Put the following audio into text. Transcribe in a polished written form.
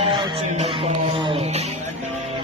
Out in the ball.